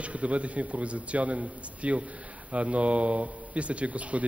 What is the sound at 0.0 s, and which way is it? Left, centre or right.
A man's voice, right.